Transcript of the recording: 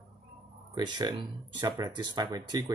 Question, shall practice 5.3.